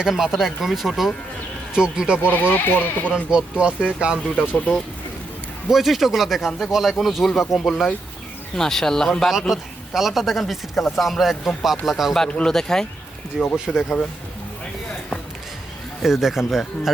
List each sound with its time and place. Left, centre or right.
0.0 s speech: centre
1.7 s speech: centre
2.2 s speech: left
3.3 s speech: centre
4.4 s speech: left
5.6 s speech: centre
9.5 s speech: centre
12.5 s speech: centre
13.3 s speech: centre
16.0 s speech: centre